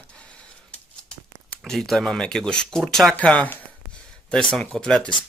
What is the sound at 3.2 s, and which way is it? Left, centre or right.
Speech, centre.